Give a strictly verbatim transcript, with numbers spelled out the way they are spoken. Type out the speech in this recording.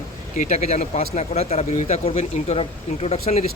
কি এটাকে যেন পাস না করা হয়, তারা বিরোধিতা করবেন। ইন্ট্রোডাকশন।